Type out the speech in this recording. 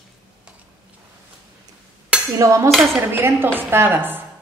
Y lo vamos a servir en tostadas.